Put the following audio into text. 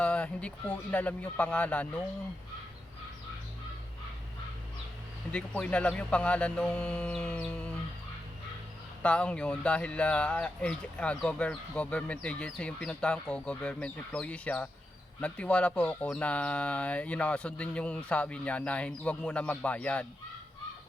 Hindi ko po inalam yung pangalan nung taong yon dahil government agency yung pinuntahan ko, government employee siya. Nagtiwala po ako na sundin yung sabi niya na huwag muna magbayad.